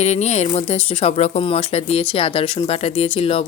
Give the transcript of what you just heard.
নিয়ে এর মধ্যে সব রকম মশলা দিয়েছি, আদা রসুন বাটা দিয়েছি, লবণ।